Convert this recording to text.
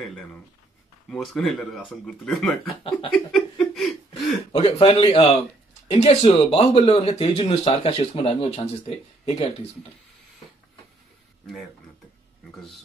వెళ్ళాను, మోసుకుని వెళ్ళారు, అసలు గుర్తులేదు నాకు. Okay, finally in case బాహుబలిలో కనుక తేజుని స్టార్ కాస్ట్ చేసుకుని రాజమౌళి ఛాన్స్ ఇస్తే ఏ క్యారెక్టర్ తీసుకుంటారు? నేను నథింగ్, because.